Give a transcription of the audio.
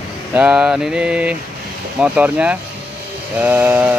Dan ini motornya.